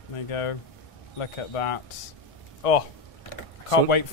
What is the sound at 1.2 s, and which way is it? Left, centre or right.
Speech, left.